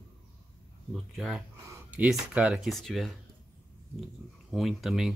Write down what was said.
Duto de ar. Esse cara aqui, se tiver ruim também.